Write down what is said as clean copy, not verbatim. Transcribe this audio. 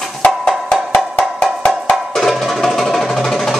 (no speech)